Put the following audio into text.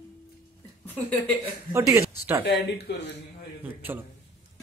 ও ঠিক আছে, start. Edit করবেন। চলো।